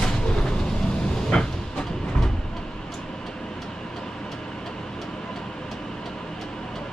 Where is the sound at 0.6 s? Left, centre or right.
Centre.